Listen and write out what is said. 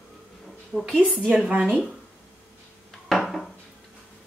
وكيس ديال فاني.